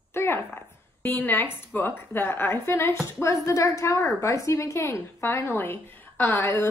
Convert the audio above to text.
3 out of 5. The next book that I finished was The Dark Tower by Stephen King, finally. I